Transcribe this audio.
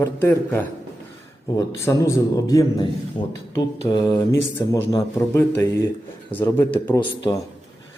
Квартирка. От, санузел об'ємний. От, тут місце можна пробити і зробити просто.